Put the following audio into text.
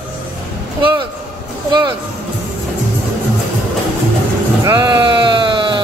Come on, come on.